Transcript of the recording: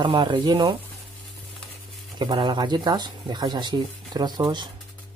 Más relleno que para las galletas, dejáis así trozos.